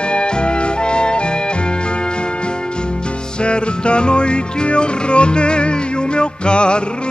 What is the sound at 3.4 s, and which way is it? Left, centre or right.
Music, left.